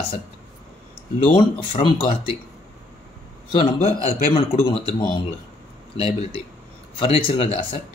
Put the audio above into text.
Asset. Loan from Karthik, so நம்ம அதை payment கொடுக்கணும் திரும்ப அவங்களுக்கு, லைபிலிட்டி. ஃபர்னிச்சருங்கிறது அசட்.